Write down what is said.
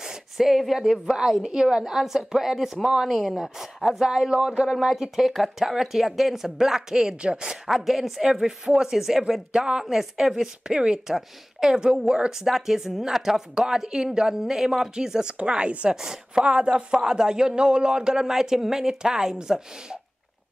Savior divine, hear and answer prayer this morning. As I, Lord God Almighty, take authority against blockage, against every forces, every darkness, every spirit, every works that is not of God in the name of Jesus Christ. Father, Father, you know, Lord God Almighty, many times.